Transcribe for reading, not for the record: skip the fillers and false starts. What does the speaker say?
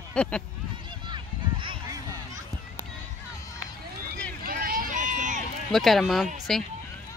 Look at him, Mom. See?